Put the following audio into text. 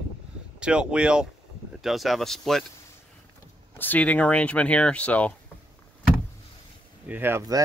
Tilt wheel. It does have a split seating arrangement here, so you have that.